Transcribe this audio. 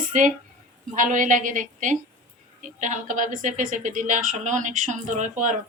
ভালোই লাগে দেখতে। একটু হালকাভাবে চেপে চেপে দিলে আসলে অনেক সুন্দর হয়।